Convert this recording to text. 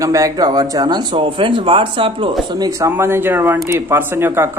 Welcome back to our channel. So friends, వాట్సాప్లో so మీకు సంబంధించినటువంటి పర్సన్ యొక్క